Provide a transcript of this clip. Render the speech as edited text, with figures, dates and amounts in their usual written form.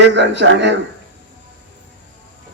एक जण शाणे.